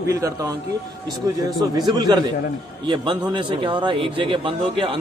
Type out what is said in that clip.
Appeal करता हूँ कि इसको जो है सो विजिबल कर दे। ये बंद होने से क्या हो रहा है, एक जगह बंद हो गया।